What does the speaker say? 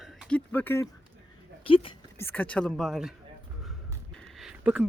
Git bakayım. Git. Biz kaçalım bari. Bakın.